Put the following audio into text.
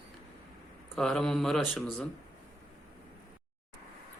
Kahramanmaraş'ımızın.